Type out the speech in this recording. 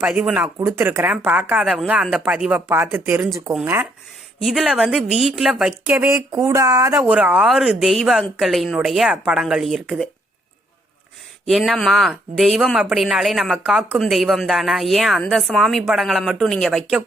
பதிவு நான் கொடுத்துருக்குறேன். பார்க்காதவங்க அந்த பதிவை பார்த்து தெரிஞ்சுக்கோங்க. இதில் வந்து வீட்டில் வைக்கவே கூடாத ஒரு 6 தெய்வங்களினுடைய படங்கள் இருக்குது. என்னம்மா தெய்வம் அப்படின்னாலே நம்ம காக்கும் தெய்வம் தானே, ஏன் அந்த சுவாமி படங்களை மட்டும் நீங்கள் வைக்க